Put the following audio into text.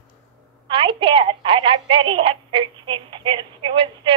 I bet. And I bet he had 13 kids. He was just.